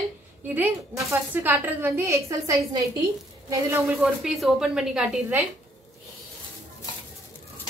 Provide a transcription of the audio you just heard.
இது நான் ஃபர்ஸ்ட் காட்டுறது வந்து XL size nightie. நான் இதில் உங்களுக்கு ஒரு பீஸ் ஓப்பன் பண்ணி காட்டிடுறேன்.